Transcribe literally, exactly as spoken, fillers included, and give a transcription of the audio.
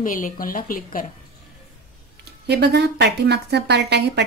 Bell आयकॉनला click करा. हे बघा, पाठीमागचा पार्ट आहे.